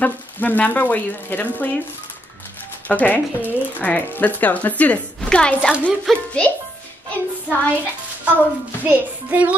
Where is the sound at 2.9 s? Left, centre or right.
Left; by 6.2 s centre.